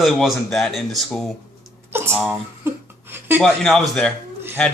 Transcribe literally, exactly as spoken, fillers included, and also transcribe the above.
Really wasn't that into school. Um, but, you know, I was there. Had